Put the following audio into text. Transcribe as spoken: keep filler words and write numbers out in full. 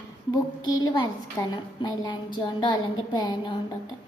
ബുക്കിൽ വരക്കണം, മൈലാഞ്ചി കൊണ്ടോ അല്ലെങ്കിൽ പേന കൊണ്ടോ ഒക്കെ.